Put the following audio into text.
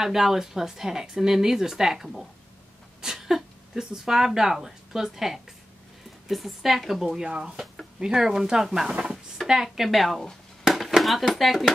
$5 plus tax. And then these are stackable. This was $5 plus tax. This is stackable, y'all. You heard what I'm talking about. Stackable. I can stack these.